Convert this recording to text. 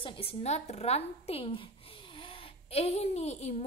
Is not ranting any.